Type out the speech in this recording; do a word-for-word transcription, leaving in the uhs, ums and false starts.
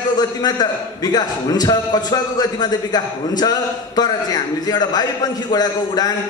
गतिमा त विकास हुन्छ, कछुवाको गतिमा त विकास हुन्छ, तर चाहिँ हामीले चाहिँ एउटा वायुपङ्खी घोडाको उडान।